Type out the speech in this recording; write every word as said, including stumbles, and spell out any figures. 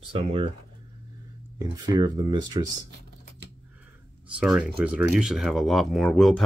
somewhere in fear of the mistress. Sorry, Inquisitor, you should have a lot more willpower.